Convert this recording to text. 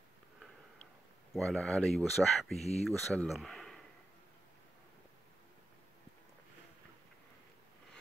Wa ala alihi wa sahbihi wa sallam.